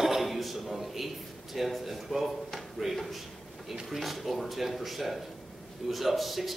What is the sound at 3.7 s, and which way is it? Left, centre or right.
Speech, centre.